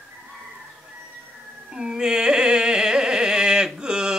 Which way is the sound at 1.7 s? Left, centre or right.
Centre.